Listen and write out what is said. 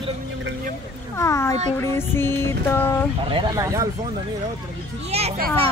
Ay, pobrecito. Allá al fondo, mira otro bichito.